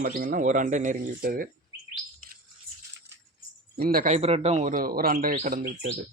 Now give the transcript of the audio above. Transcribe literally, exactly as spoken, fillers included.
பார்த்திங்கன்னா ஓராண்டை நெருங்கி விட்டது. இந்த ஹைப்ரிட்டும் ஒரு ஒரு ஆண்டை கடந்து விட்டது.